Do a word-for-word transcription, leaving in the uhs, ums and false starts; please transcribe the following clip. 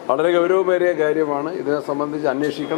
വളരെ ഗൗരവമേറിയ കാര്യമാണ്. ഇതിനെ സംബന്ധിച്ച് അന്വേഷിക്കണം.